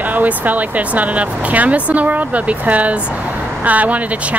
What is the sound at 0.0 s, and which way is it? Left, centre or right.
Speech, right.